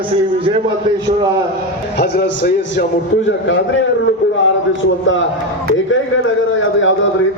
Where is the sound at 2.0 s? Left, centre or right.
Left.